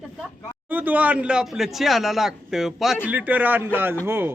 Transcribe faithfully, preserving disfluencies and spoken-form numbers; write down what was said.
दूध आणलं आपलं, चहाला लागतं, पाच लिटर आणलं आज हो.